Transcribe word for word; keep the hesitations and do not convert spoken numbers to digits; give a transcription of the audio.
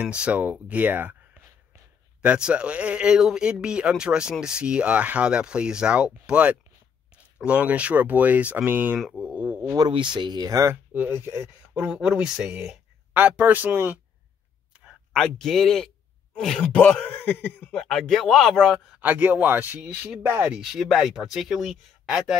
And so, yeah, that's, uh, it, it'll, it'd be interesting to see, uh, how that plays out. But long and short, boys, I mean, what do we say here, huh? What do, what do we say here? I personally, I get it, but I get why, bro. I get why. She, she baddie. She a baddie, particularly at that.